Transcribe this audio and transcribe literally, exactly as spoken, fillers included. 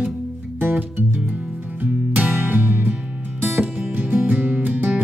(no speech)